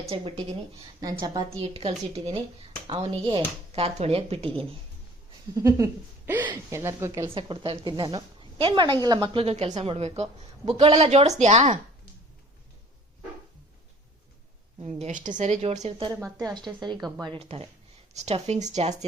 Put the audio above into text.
ಹೆಚ್ಚಾಗಿ ಬಿಟ್ಟಿದ್ದೀನಿ. ನಾನು ಚಪಾತಿ ಹಿಟ್ಟು ಕಲಸಿಟ್ಟಿದ್ದೀನಿ, ಅವನಿಗೆ ಕಾರ್ ತೊಳೆಯೋಕೆ ಬಿಟ್ಟಿದ್ದೀನಿ. ಎಲ್ಲರಿಗೂ ಕೆಲಸ ಕೊಡ್ತಾ ಇರ್ತೀನಿ ನಾನು. ಏನು ಮಾಡೋಂಗಿಲ್ಲ, ಮಕ್ಳುಗಳು ಕೆಲಸ ಮಾಡಬೇಕು. ಬುಕ್ಗಳೆಲ್ಲ ಜೋಡಿಸ್ದ್ಯಾ? ಎಷ್ಟು ಸರಿ ಜೋಡಿಸಿರ್ತಾರೆ, ಮತ್ತೆ ಅಷ್ಟೇ ಸರಿ ಗಬ್ಬಾಡಿರ್ತಾರೆ. ಸ್ಟಫಿಂಗ್ಸ್ ಜಾಸ್ತಿ.